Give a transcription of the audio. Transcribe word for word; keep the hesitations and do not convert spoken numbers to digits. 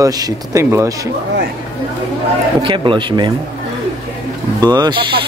Blush, tu tem blush? O que é blush mesmo? Blush.